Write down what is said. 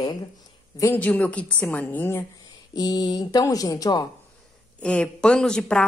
Vendi o meu kit semaninha. E então, gente, ó, panos de prato.